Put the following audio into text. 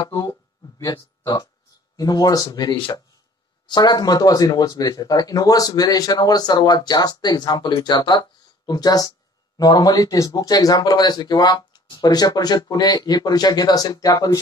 तो व्यस्त, inverse variation. सगळ्यात महत्वाचं इनवर्स व्हेरिएशन, कारण इनवर्स व्हेरिएशनवर सर्वात जास्त एक्झाम्पल विचारतात. तुमच्या नॉर्मली टेक्स्टबुकच्या एक्झाम्पल मध्ये असेल किंवा परीक्षा परिषद पुणे हे परीक्षा घेत असेल त्या परीक्षा.